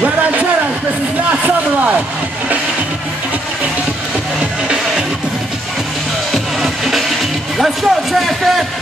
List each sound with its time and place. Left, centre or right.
0.0 s vehicle: right
6.3 s music: centre
7.5 s a sound: centre